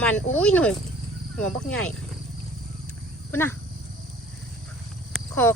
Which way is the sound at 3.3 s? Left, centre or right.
Centre.